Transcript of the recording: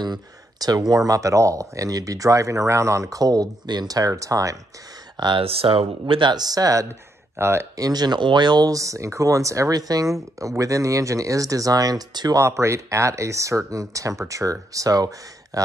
To warm up at all, and you'd be driving around on cold the entire time. So with that said, engine oils and coolants, everything within the engine is designed to operate at a certain temperature. So